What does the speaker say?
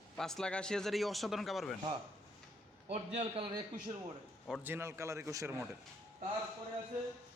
5,80,000 এই অসাধারণ cover van. হ্যাঁ, original colour, 21-এর model. Original colour, 21-এর model. তারপরে আছে।